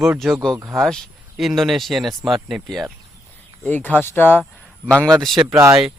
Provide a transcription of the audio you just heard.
নির্ভরযোগ্য ঘাস Indonesian smart Napier. এই ঘাসটা বাংলাদেশে প্রায়